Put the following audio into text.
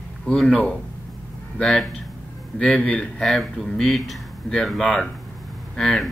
Who know that they will have to meet their Lord and